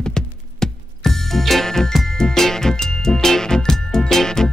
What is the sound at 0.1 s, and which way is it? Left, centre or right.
Music, centre.